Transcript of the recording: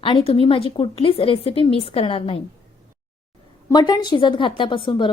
आणि तुम्ही माझी कुठलीच रेसिपी मिस करणार नाही. मटण शिजत घातल्यापासून.